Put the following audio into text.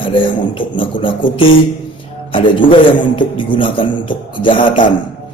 Ada yang untuk nakut-nakuti, ada juga yang untuk digunakan untuk kejahatan.